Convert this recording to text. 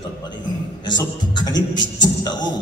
말이에요. 그래서 북한이 미쳤다고.